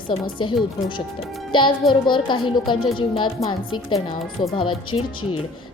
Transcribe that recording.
समस्याही उद्भवू शकतात. त्याचबरोबर काही लोकांच्या जीवनात मानसिक तणाव, स्वभावात चिडचिड.